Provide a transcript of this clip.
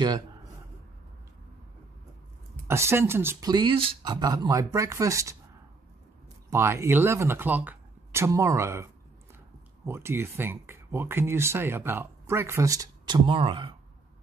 A sentence, please, about my breakfast by 11 o'clock tomorrow. What do you think? What can you say about breakfast tomorrow?